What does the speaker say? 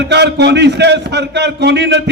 સરકાર કોની છે, સરકાર કોની નથી.